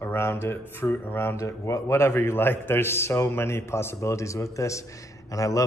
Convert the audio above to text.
around it, fruit around it, whatever you like. There's so many possibilities with this, and I love